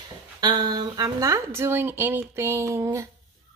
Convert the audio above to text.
I'm not doing anything.